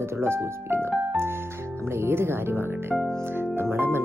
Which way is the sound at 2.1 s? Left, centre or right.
Right.